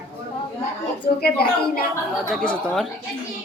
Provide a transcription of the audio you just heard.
চোখে দেখি না। লজ্জা কিছু তোমার?